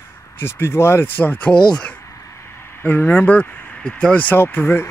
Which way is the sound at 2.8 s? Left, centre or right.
Left.